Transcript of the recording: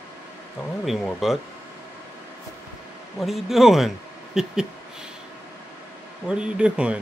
I don't have any more, bud. What are you doing? What are you doing?